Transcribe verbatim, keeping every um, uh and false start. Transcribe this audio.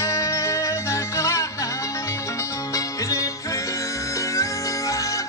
There till I die. Is it true?